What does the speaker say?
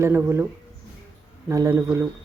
నువ్వులు, నల్ల నువ్వులు.